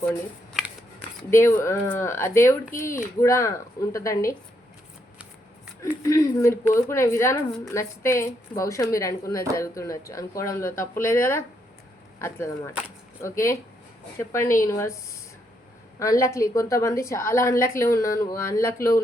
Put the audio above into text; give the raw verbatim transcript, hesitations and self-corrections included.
దేవు ఆ దేవుడికి కూడా ఉంటుందండి. మీరు కోరుకునే విధానం నచ్చితే బహుశా మీరు అనుకున్నది జరుగుతుండొచ్చు. అనుకోవడంలో తప్పు లేదు కదా, అట్లనమాట. ఓకే, చెప్పండి యూనివర్స్. అన్లక్లీ, కొంతమంది చాలా అన్లక్లీ ఉన్నాను, అన్లక్లో.